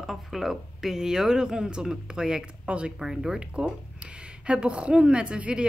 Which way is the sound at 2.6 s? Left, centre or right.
Right.